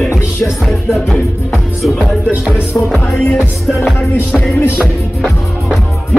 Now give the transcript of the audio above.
Wenn ich erst Rentner bin, sobald der Stress vorbei ist, dann lang ich nämlich hin.